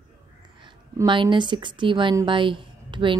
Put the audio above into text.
Minus 61 by 20.